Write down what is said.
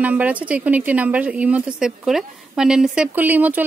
Number আছে, যে কোনো একটি নাম্বার ইমোতে সেভ করে, মানে সেভ করলে ইমো চলে।